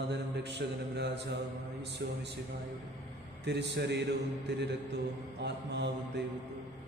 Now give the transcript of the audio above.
നാഥനും രക്ഷകനും രാജാവുമായ ഈശോമിശിഹായുടെ തിരുശരീരവും തിരുരക്തവും ആത്മാവും ദൈവത്വവും.